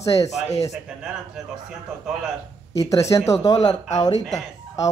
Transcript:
Entonces, se genera entre $200 y $300 ahorita.